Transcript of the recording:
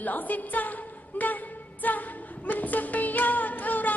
ลองสิจ้านะจ้ามันจะไปยากอะไร